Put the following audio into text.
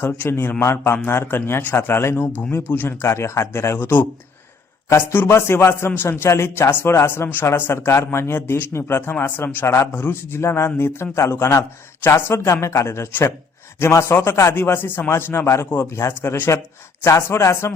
ખર્ચે નિર્માણ પામનાર કન્યા છાત્રાલયનું ભૂમિપૂજન કાર્ય હાથ ધરાયું હતું. કસ્તુરબા સેવાશ્રમ સંચાલિત ચાસવડ આશ્રમ શાળા સરકાર માન્ય દેશની પ્રથમ આશ્રમ શાળા ભરૂચ જિલ્લાના નેત્રંગ તાલુકાના ચાસવડ ગામે કાર્યરત છે, જેમાં 100% આદિવાસી સમાજના બાળકો અભ્યાસ કરે છે. ચાસવડ આશ્રમ.